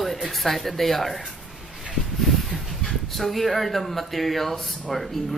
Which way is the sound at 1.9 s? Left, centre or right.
Centre.